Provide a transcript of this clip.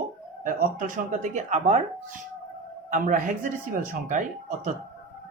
octal সংখ্যা থেকে আবার আমরা হেক্সাডেসিমাল সংখ্যায়, অর্থাৎ